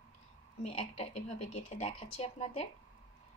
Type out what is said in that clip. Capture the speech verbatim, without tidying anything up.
আমি একটা এভাবে গেঁথে দেখাচ্ছি আপনাদের।